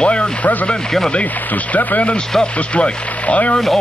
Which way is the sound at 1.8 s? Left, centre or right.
Left.